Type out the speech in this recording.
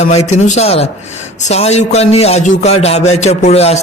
माहितीनुसार 6 युवकांनी आजुका ढाब्याच्या पुढे.